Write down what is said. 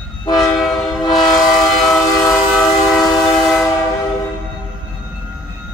(no speech)